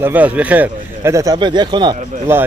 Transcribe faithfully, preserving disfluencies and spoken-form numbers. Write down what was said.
لاباس بخير. هذا تاع بيض ياك خونا؟ الله.